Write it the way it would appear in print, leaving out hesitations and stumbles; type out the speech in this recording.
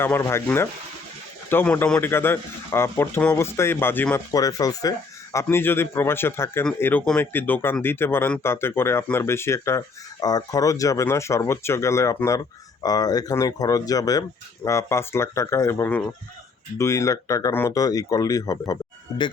আমার ভাগনা। তো মোটামুটি কাদা প্রথম অবস্থায় বাজিমাত করে ফেলছে। আপনি যদি প্রবাসে থাকেন, এরকম একটি দোকান দিতে পারেন, তাতে করে আপনার বেশি একটা খরচ যাবে না। সর্বোচ্চ গেলে আপনার এখানে খরচ যাবে 5 লাখ টাকা এবং 2 লাখ টাকার মতো ই করলেই হবে।